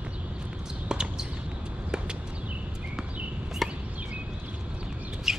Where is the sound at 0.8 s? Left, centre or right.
Right.